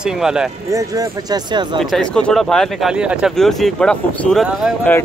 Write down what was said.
सिंग वाला है। ये जो है 85,000। अच्छा, इसको थोड़ा बाहर निकालिए। अच्छा व्यूअर्स, ये एक बड़ा खूबसूरत।